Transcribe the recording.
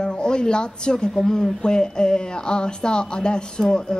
O il Lazio, che comunque sta adesso